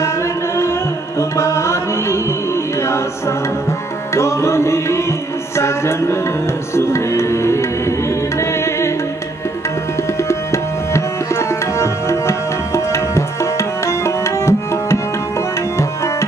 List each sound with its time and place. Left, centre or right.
1.3 s music: left
4.1 s music: left
10.2 s tabla: left